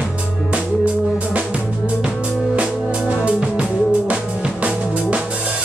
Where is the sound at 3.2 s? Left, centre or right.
Right.